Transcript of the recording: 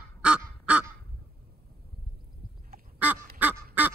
(no speech)